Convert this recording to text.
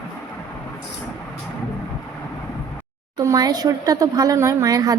তো মায়ের শরীরটা তো ভালো নয়, মায়ের হাত।